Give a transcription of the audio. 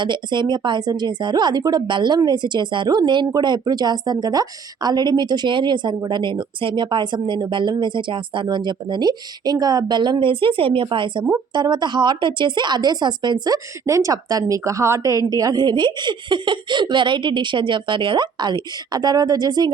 అదే సేమియా పాయసం చేశారు. అది కూడా బెల్లం వేసి చేశారు. నేను కూడా ఎప్పుడు చేస్తాను కదా, ఆల్రెడీ మీతో షేర్ చేశాను కూడా నేను సేమియా పాయసం నేను బెల్లం వేసే చేస్తాను అని చెప్పనని. ఇంకా బెల్లం వేసి సేమియా పాయసము. తర్వాత హాట్ వచ్చేసి అదే సస్పెన్స్, నేను చెప్తాను మీకు హాట్ ఏంటి అనేది, వెరైటీ డిష్ అని చెప్పాను కదా అది. ఆ తర్వాత వచ్చేసి.